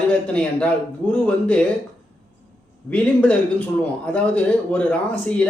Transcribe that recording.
பரிவர்த்தனை என்றால் குரு வந்து விளிம்பில் இருக்குன்னு சொல்லுவோம். அதாவது ஒரு ராசியில்.